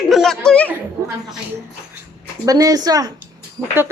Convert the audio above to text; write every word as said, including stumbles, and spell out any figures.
Nga to eh. Vanessa. Magtata.